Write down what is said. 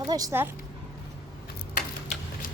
Arkadaşlar.